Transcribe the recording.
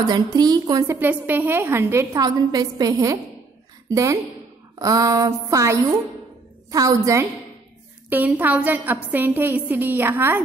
3 कौन से प्लेस पे है? 100,000 प्लेस पे है। Then 5,000, 10,000 absent है, इसीलिए यहाँ।